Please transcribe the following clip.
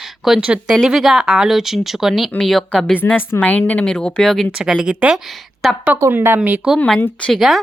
కొంచెం తెలివిగా ఆలోచించుకొని మీ యొక్క బిజినెస్ మైండ్ని మీరు ఉపయోగించగలిగితే తప్పకుండా మీకు మంచిగా.